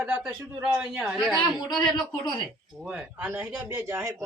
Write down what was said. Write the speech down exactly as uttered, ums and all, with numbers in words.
તો શું તું રાવ અહીંયા હારે હારે. કાકા, મોટો છે એટલો ખોટો છે. ઓય. આ નહીં રહ્યા બે જાહે.